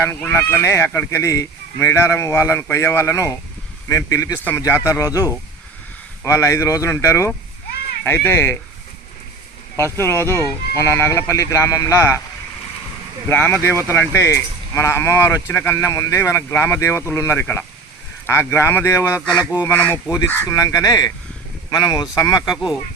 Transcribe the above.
అనుకున్నట్లనే అక్కడికి వెళ్ళి మేడారం వాళ్ళను కొయ్య వాళ్ళను మేము పిలిపిస్తాము. జాతర రోజు వాళ్ళు 5 రోజులు ఉంటారు. అయితే ఫస్ట్ రోజు మన నగలపల్లి గ్రామంలో గ్రామ దేవతలు అంటే మన అమ్మవారు వచ్చిన కన్నా ముందే మన గ్రామ దేవతలు ఉన్నారు ఇక్కడ. ఆ గ్రామ దేవతలకు మనము పూజించుకున్నాకనే మనము సమ్మక్కకు.